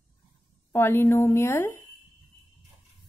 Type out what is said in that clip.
Polynomial.